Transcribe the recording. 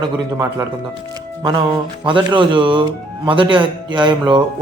గురించి మాట్లాడుకుందాం. మనం మొదటి రోజు మొదటి అధ్యాయంలో.